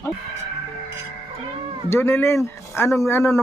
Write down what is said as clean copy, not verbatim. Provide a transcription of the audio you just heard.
Jonelyn, anong ano.